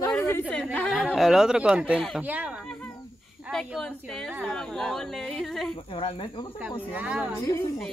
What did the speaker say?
El otro contento. Te contesta vos, le dice. Realmente uno se emociona. Sí.